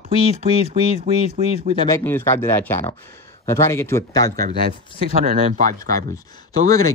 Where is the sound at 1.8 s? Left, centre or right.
Centre.